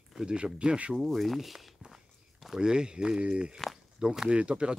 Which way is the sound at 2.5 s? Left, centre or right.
Right.